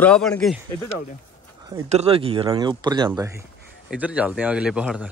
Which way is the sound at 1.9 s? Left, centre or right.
Right.